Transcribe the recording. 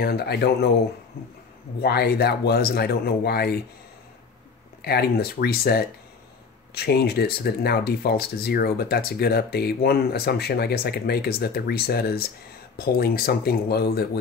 And I don't know why that was, and I don't know why adding this reset changed it so that it now defaults to 0, but that's a good update. One assumption I guess I could make is that the reset is pulling something low that